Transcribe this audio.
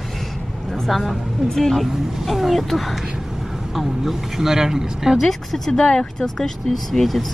На самом деле нету. А, вон елки еще наряженные стоят. Вот здесь, кстати, да, я хотела сказать, что здесь светится.